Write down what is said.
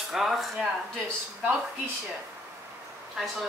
Vraag. Ja, dus welke kies je? Hij is al